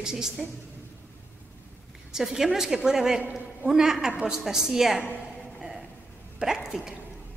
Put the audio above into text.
Existe. O sea, fijémonos que puede haber una apostasía práctica.